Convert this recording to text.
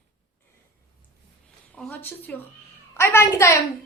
Aha, çıt yok. Ay ben gideyim.